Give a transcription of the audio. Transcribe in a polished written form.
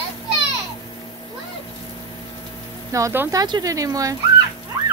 No, don't touch it anymore.